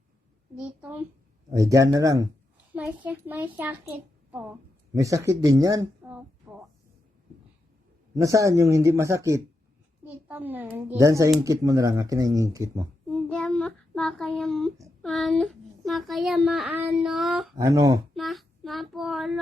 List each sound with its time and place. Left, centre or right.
0.8 s a child's voice: centre
6.5 s a sound: centre
8.1 s a child's voice: centre
13.1 s a child's voice: centre
17.5 s a child's voice: centre
18.1 s child singing: centre